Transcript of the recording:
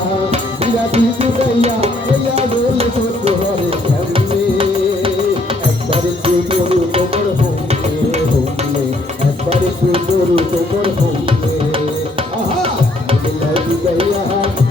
বিরাটি জুটাইয়া এই বলে সহ্য হরে কেমনে? একবার একটু করু তোমার হোমে হোমে, একবার একটু করু তোমার হোমে। আহা, মনে লয় জুটাইয়া।